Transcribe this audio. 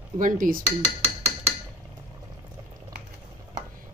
1 teaspoon.